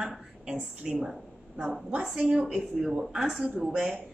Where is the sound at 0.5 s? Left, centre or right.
Centre.